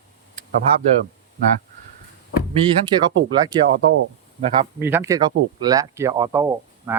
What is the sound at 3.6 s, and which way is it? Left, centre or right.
Speech, right.